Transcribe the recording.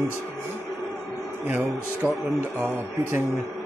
You know, Scotland are beating